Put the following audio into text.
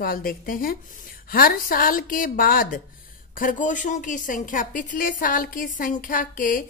सवाल देखते हैं। हर साल के बाद खरगोशों की संख्या पिछले साल की संख्या के